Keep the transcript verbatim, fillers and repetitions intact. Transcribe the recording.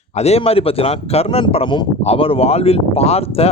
அதே மாதிரி பார்த்தீங்கன்னா கர்ணன் படமும் அவர் வாழ்வில் பார்த்த.